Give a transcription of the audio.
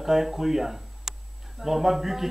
Gayet koyu yani. Normal büyük.